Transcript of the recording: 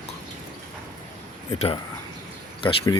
এটা কাশ্মীরি।